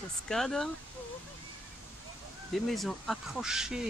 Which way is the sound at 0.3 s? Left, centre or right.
Centre.